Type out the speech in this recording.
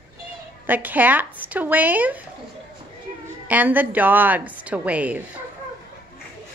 The cats to wave and the dogs to wave.